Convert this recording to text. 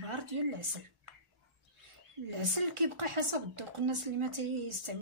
ديال العسل. العسل كيبقى حسب الذوق، الناس اللي ما تيستعملوا.